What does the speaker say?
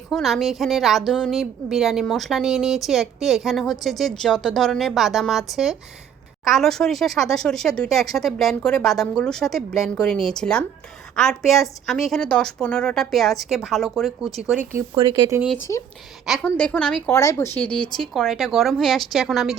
দেখুন, আমি এখানে রাঁধুনি বিরিয়ানি মশলা নিয়ে নিয়েছি একটি। এখানে হচ্ছে যে যত ধরনের বাদাম আছে, কালো সরিষা, সাদা সরিষা দুইটা একসাথে ব্লেন্ড করে বাদামগুলোর সাথে ব্লেন্ড করে নিয়েছিলাম। আর পেঁয়াজ, আমি এখানে 10-15টা পেঁয়াজকে ভালো করে কুচি করে কিউব করে কেটে নিয়েছি। এখন দেখুন, আমি কড়াই বসিয়ে দিয়েছি, কড়াইটা গরম হয়ে আসছে। এখন আমি